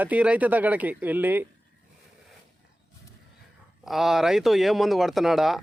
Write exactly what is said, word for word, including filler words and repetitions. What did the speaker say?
ప్రతి రైతు దగ్గరికి వెళ్ళి ఆ రైతు ఏ మందు కొడుతున్నాడా?